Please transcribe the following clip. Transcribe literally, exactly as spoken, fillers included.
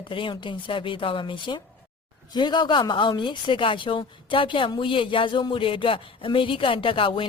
သတင်းကိုတင်ဆက်ပေးသွားပါမယ်ရှင်။ရွေးကောက်ကမအောင်မြင်စစ်ကရှုံးကျားဖြန့်မူးယစ်ရာဇဝတ်မှုတွေအတွက်အမေရိကန်တပ်ကဝင်။